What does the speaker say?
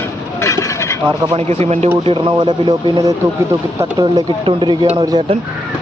വാർക്കപ്പണിക്ക് cement കൂട്ടിയിടണ പോലെ പിലോപ്പിനെ തൂക്കി തൂക്കി തട്ടുകളിലേക്ക് ഇട്ടുകൊണ്ടിരിക്കുകയാണ് ഒരു ചേട്ടൻ.